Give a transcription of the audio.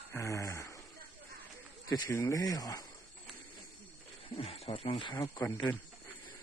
จะถึงแล้ว ถอดรองเท้าก่อนเดิน